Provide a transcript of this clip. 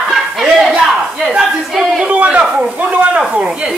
Yeah. Yes. That is good, good, wonderful, good, wonderful. Yes.